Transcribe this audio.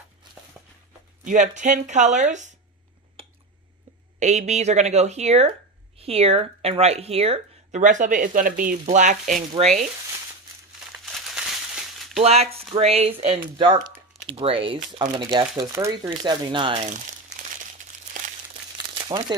You have 10 colors. ABs are going to go here, here, and right here. The rest of it is going to be black and gray. Blacks, grays, and dark grays, I'm going to guess, because $33.79. I want to say